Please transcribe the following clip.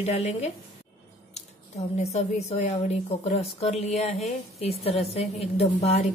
डालेंगे। तो हमने सभी सोयावड़ी को क्रश कर लिया है इस तरह से एकदम बारीक।